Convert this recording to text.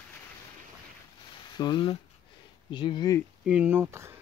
Sol. J'ai vu une autre.